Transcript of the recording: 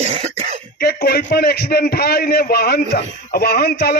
કે કોઈ પણ એક્સિડન્ટ થાય ને વાહન ચાલક.